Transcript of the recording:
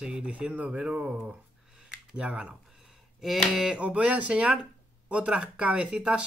Seguir diciendo, pero ya ha ganado. Os voy a enseñar otras cabecitas.